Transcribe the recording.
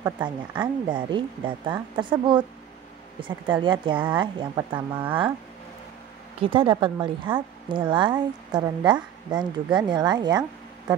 Pertanyaan dari data tersebut. Bisa kita lihat ya, yang pertama, kita dapat melihat nilai terendah dan juga nilai yang